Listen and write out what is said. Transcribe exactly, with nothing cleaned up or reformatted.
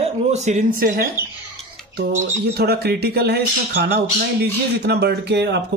वो सिरिंज से है, तो ये थोड़ा क्रिटिकल है। इसमें खाना उतना ही लीजिए जितना बर्ड के आपको।